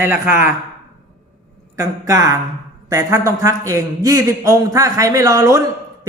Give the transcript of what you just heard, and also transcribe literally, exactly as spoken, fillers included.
ในราคา กลางๆ แต่ท่านต้องทักเอง ยี่สิบ องค์ ถ้าใครไม่รอลุ้น